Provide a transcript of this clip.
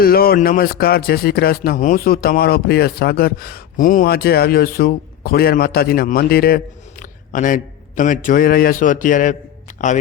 Hello, નમસ્કાર, જય શ્રી કૃષ્ણ. હું છું તમારો પ્રિય સાગર. હું આજે આવ્યો છું ખોડિયાર માતાજીના મંદિરે અને તમે જોઈ રહ્યા છો અત્યારે આવી.